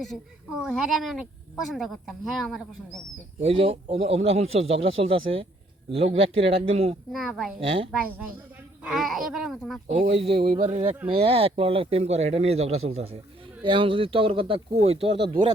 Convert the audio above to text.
ও হ্যাঁ, আমি অনেক পছন্দ করতাম, হ্যাঁ আমার পছন্দ করতো। ওই যে ওমরা শুনছো ঝগড়া চলতেছে, লোক ব্যক্তিরে ডাক দিমু। না ভাই। হ্যাঁ? ভাই ভাই, এবারের মতো মাফ করে। ওই যে ওইবারের এক মেয়ে এক পোলার প্রেম করে, এটা নিয়ে ঝগড়া চলতেছে। এখন যদি তোর কথা কই, তোর তো দূরে।